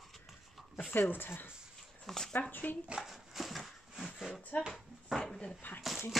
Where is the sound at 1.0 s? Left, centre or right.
Left.